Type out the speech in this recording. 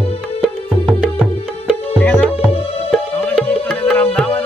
ঠিক আছে।